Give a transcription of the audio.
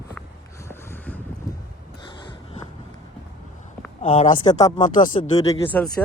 আর আজকে তাপমাত্রা আছে 2 ডিগ্রি সেলসিয়াস।